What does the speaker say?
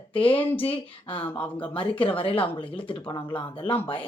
தேஞ்சு அவங்க மறிக்கிற வரையில் அவங்கள இழுத்துட்டு போனாங்களாம். அதெல்லாம்.